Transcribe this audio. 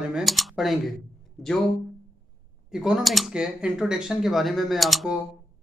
में पढ़ेंगे। जो इकोनॉमिक्स के इंट्रोडक्शन के बारे में मैं आपको।